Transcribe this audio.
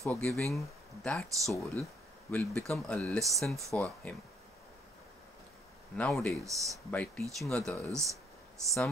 Forgiving that soul will become a lesson for him. Nowadays, by teaching others, some